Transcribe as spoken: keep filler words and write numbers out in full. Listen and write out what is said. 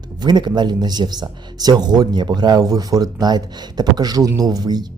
Ви на каналі Назєвса. Сьогодні я пограю в Fortnite та покажу новий.